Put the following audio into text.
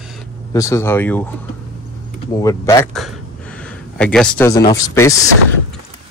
This is how you move it back. I guess there's enough space.